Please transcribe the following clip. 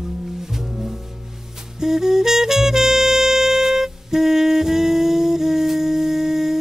(no speech)